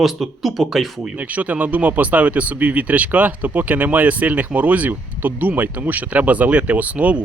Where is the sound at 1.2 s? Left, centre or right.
Right.